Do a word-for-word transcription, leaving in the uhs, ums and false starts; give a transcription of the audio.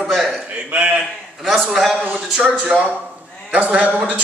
Bad. Amen. And that's what happened with the church, y'all. That's what happened with the